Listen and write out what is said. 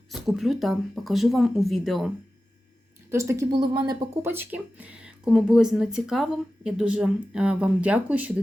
Скуплю та покажу вам у відео. Тож такі були в мене покупочки. Кому було зі мною цікаво, я дуже вам дякую, що